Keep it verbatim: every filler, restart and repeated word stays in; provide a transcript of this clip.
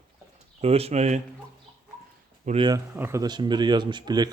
Dövüşmeyin. Buraya arkadaşım biri yazmış bilek.